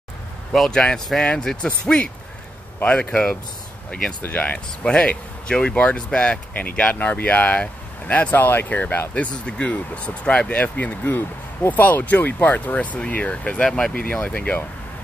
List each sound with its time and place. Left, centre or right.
0.5 s speech: centre
2.8 s speech: left
4.8 s speech: left
9.1 s speech: left
13.7 s speech: centre
14.0 s speech: left